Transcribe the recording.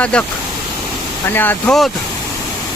અને આ ધોધ.